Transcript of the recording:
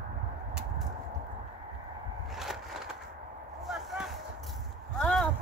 또 왔어? 어.